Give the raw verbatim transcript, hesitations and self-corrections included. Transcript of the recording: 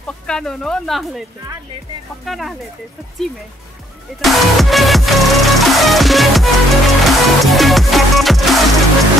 पक्का दोनों नहा लेते, पक्का नहा लेते सच्ची में। इतना।